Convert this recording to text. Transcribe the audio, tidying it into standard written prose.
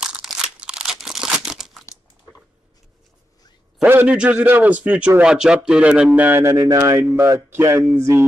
For the New Jersey Devils, Future Watch updated at 999, Mackenzie